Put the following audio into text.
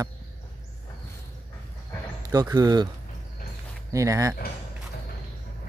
ก็คือ นี่นะฮะ